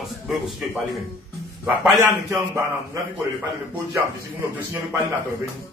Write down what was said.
Be ko si kpali me. Va kpali ame tse ŋgbana miafi ko le kpali le kpodzi am desi mu do si be kpali na tɔ be.